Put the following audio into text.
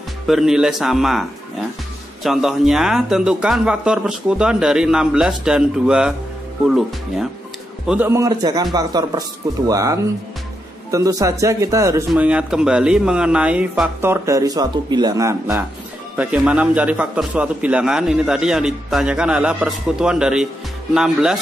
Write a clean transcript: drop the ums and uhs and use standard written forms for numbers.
bernilai sama ya. Contohnya, tentukan faktor persekutuan dari 16 dan 20 ya. Untuk mengerjakan faktor persekutuan, tentu saja kita harus mengingat kembali mengenai faktor dari suatu bilangan. Nah, bagaimana mencari faktor suatu bilangan? Ini tadi yang ditanyakan adalah persekutuan dari 16